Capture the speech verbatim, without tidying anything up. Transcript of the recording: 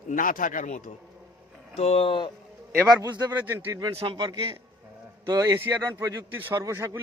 না থাকার মতো। তো এবার বুঝতে পেরেছেন ট্রিটমেন্ট সম্পর্কে। তো এশিয়াডন প্রযুক্তির সর্বসাকুল্যে।